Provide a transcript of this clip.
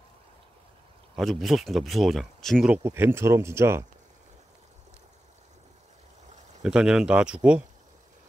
아주 무섭습니다. 무서워. 그냥 징그럽고 뱀처럼 진짜. 일단 얘는 놔주고.